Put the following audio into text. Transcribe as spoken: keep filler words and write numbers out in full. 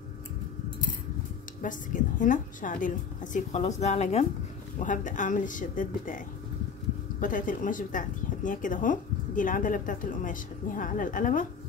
بس كده. هنا مش هعدله، هسيب خلاص ده على جنب وهبدأ اعمل الشداد بتاعي. قطعة القماش بتاعتي هتنيها كده اهو، دي العدلة بتاعت القماش هتنيها على القلبة.